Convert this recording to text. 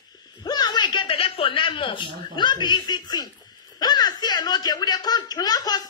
Woman wey get belle for 9 months, no be easy thing. Una see Enogie, we dey come, we wan come.